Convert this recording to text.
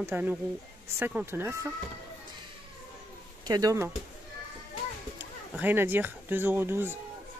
À 1,59 €. Cadum, rien à dire, 2,12 €.